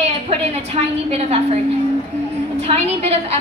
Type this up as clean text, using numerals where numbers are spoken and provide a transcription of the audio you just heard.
I put in a tiny bit of effort. A tiny bit of effort.